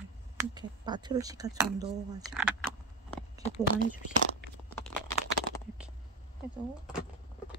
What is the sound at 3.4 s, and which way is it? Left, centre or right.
Speech, left.